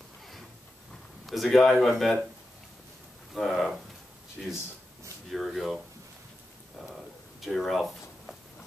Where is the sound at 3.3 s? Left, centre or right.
Centre.